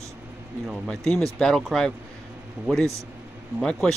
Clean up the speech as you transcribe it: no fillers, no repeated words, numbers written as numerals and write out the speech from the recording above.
You know, my theme is Battlecry. What is my question?